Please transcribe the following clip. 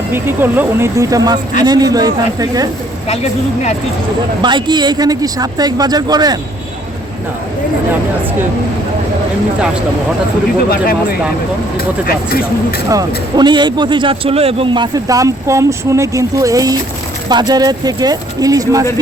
বিক্রি করলো, উনি দুইটা মাছ কিনে নিল এখান থেকে। কালকে সুযোগ নেই, আজকে সুযোগ। ভাই কি এইখানে কি সাপ্তাহিক বাজার করেন? না, মানে আমি আজকে এমনিতে আসলাম, হঠাৎ করে বললো যে মাছ দাম কম, এই পথে যাচ্ছিলাম। উনি এই পথে যাচ্ছিল এবং মাছের দাম কম শুনে কিন্তু এই বাজারের থেকে ইলিশ মাছ।